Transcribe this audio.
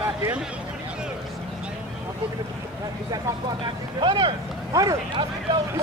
Back in. I'm looking at the, is that not brought back in? Hunter! Hunter!